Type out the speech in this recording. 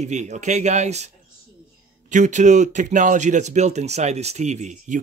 Okay, guys? Due to the technology that's built inside this TV, you